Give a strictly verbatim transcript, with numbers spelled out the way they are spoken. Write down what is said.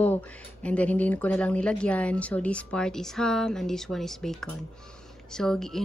And then, hindi ko na lang nilagyan. So, this part is ham and this one is bacon. So,